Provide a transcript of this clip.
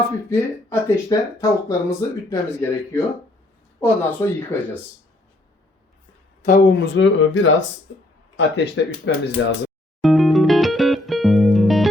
Hafif bir ateşte tavuklarımızı ütmemiz gerekiyor. Ondan sonra yıkayacağız. Tavuğumuzu biraz ateşte ütmemiz lazım.